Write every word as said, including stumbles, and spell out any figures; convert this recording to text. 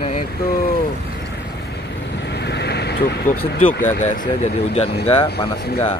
Itu cukup sejuk ya guys ya, jadi hujan enggak, panas enggak.